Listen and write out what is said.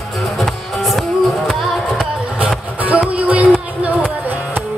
Smooth like butter, pull you in like no other.